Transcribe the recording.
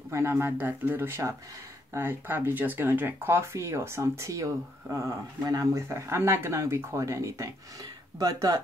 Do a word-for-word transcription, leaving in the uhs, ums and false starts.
When I'm at that little shop. I'm probably just gonna drink coffee or some tea or, uh, when I'm with her. I'm not gonna record anything. But uh,